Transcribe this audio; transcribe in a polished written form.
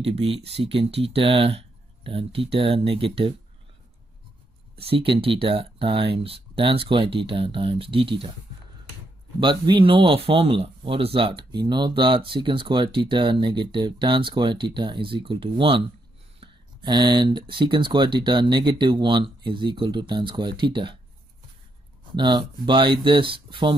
To be secant theta tan theta negative secant theta times tan square theta times d theta. But we know a formula. What is that? We know that secant square theta negative tan square theta is equal to 1, and secant square theta negative 1 is equal to tan square theta. Now, by this formula,